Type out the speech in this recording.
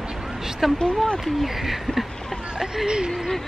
Штампувати їх.